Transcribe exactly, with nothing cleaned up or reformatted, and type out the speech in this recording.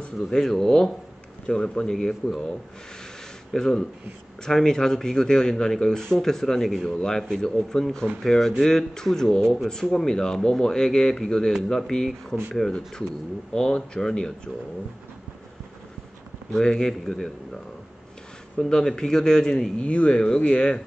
도 되죠. 제가 몇 번 얘기했고요. 그래서 삶이 자주 비교되어진다니까 이거 수동태 쓰란 얘기죠. Life is often compared to죠. 그래서 숙어입니다. 뭐뭐에게 비교되어진다. Be compared to a journey였죠. 여행에 비교되어진다. 그런 다음에 비교되어지는 이유예요. 여기에.